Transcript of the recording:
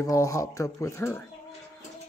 They've all hopped up with her.